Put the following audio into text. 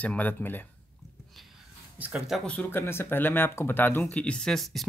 मदद मिले। इस कविता को शुरू करने से पहले मैं आपको बता दूं कि इसमें।